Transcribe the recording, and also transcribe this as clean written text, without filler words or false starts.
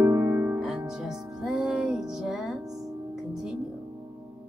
And just play jazz, continue.